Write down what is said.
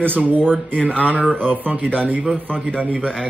This award in honor of Funky Dineva. Funky Dineva